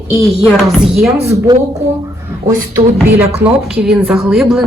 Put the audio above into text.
І є роз'єм збоку, ось тут біля кнопки він заглиблений.